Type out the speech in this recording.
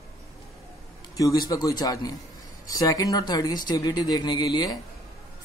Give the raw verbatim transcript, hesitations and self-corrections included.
क्योंकि इस पर कोई चार्ज नहीं है। सेकंड और थर्ड की स्टेबिलिटी देखने के लिए।